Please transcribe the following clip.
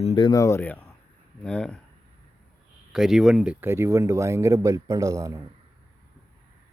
എന്നാ പറയുക, കരിവണ്ട്, കരിവണ്ട് ഭയങ്കര വലിപ്പമുള്ള സാധനമാണ്.